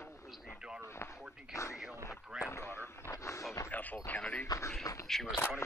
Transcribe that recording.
Was the daughter of Courtney Kennedy Hill and the granddaughter of Ethel Kennedy. She was 20.